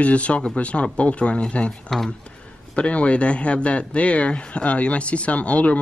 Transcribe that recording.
Use a socket, but it's not a bolt or anything. But anyway, they have that there. You might see some older